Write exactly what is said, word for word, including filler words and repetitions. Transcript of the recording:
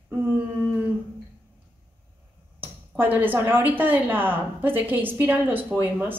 Mm, cuando les hablaba ahorita de la, pues de qué inspiran los poemas,